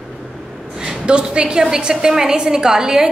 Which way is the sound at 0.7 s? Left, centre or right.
Centre.